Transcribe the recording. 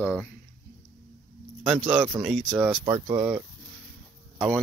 Unplug from each spark plug. I want.